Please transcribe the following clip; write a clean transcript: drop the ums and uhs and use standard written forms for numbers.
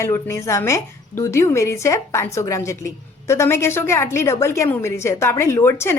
લોટની સામે દૂધી ઉમેરી છે 500 ગ્રામ જેટલી. તો તમે કહેશો કે આટલી ડબલ કેમ ઉમેરી છે? તો આપણે લોટ છે ને.